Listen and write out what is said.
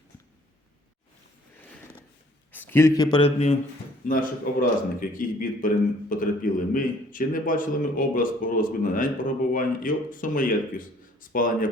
Скільки перед ним наших образників, яких бід потерпіли ми, чи не бачили ми образ погроз винань пограбування і опису маєтків, спалення.